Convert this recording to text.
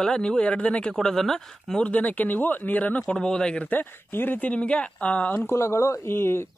ನೀವು 2 ದಿನಕ್ಕೆ ಕೊಡೋದನ್ನು 3 ದಿನಕ್ಕೆ ನೀವು ನೀರನ್ನು ಕೊಡಬಹುದಾಗಿರುತ್ತೆ. ಈ ರೀತಿ ನಿಮಗೆ ಅನುಕೂಲಗಳು ಈ.